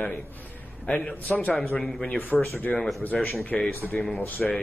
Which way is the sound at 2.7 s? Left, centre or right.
Left.